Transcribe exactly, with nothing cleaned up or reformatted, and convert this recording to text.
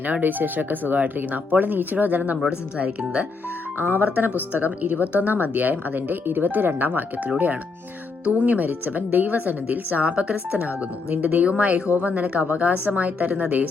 എന്നോട് വിശേഷമൊക്കെ സുഖമായിട്ടിരിക്കുന്നു. അപ്പോൾ ഇന്ന് ഈശ്വര വചനം നമ്മളോട് സംസാരിക്കുന്നത് ആവർത്തന പുസ്തകം ഇരുപത്തൊന്നാം അധ്യായം അതിന്റെ ഇരുപത്തിരണ്ടാം വാക്യത്തിലൂടെയാണ്. തൂങ്ങി മരിച്ചവൻ ദൈവസന്നിധിയിൽ ശാപഗ്രസ്തനാകുന്നു. നിന്റെ ദൈവമായ യഹോവ നിനക്ക് അവകാശമായി തരുന്ന ദേശ.